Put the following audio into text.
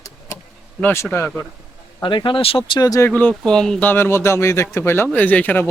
900 টাকা করে। আর এখানে সবচেয়ে যেগুলো কম দামের মধ্যে আমি দেখতে পাইলাম, এই যে এখানে।